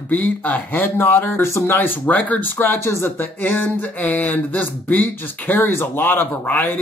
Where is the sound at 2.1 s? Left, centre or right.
Left.